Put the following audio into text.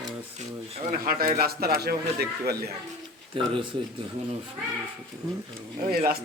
5, 6, এখন হাঁটায় রাস্তার আশেপাশে দেখতে পারলে হয়। 13, 14, 15, 16, 17, 18। ওই রাস্তা।